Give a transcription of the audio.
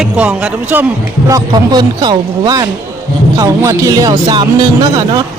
กล่องค่ะท่านผู้ชมล็อกของเพิ่นเข่าหมู่บ้าน เข่างวดที่แล้ว31เนาะค่ะเนาะ